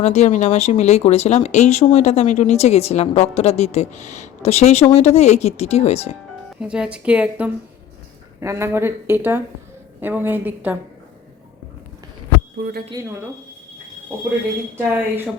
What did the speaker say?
আর মিনামাসি মিলেই করেছিলাম। এই সময়টাতে আমি একটু নিচে গেছিলাম রক্তটা দিতে, তো সেই সময়টাতে এই কীর্তিটি হয়েছে। যে আজকে একদম রান্নাঘরের এটা এবং এই দিকটা পুরোটা ক্লিন হলো, ওপরের এদিকটা এইসব।